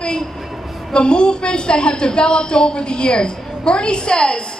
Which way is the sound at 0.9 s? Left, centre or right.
Left.